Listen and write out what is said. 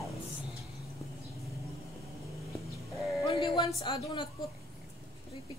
Only once, do not put repeat.